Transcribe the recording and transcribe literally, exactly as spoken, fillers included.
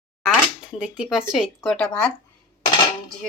ভাত দেখতে পাচ্ছ, এই কটা ভাত। যেহেতু।